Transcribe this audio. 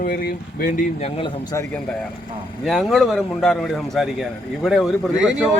വേണ്ടിയും ഞങ്ങൾ സംസാരിക്കാൻ തയ്യാറാണ്. ഞങ്ങൾ വരും മുണ്ടാറിന് വേണ്ടി സംസാരിക്കാനാണ്. ഇവിടെ ഒരു പ്രതിപക്ഷവും.